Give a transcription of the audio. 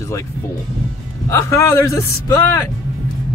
Is like full. Aha, there's a spot!